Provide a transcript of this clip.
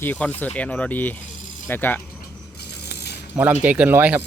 ทีคอนเสิร์ตแอนอรดี แล้วก็ หมอลำใจเกินร้อยครับ